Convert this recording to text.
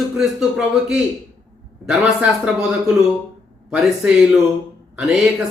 యేసుక్రీస్తు ప్రభుకి ధర్మశాస్త్ర బోధకులు, పరిసయ్యులు అనేక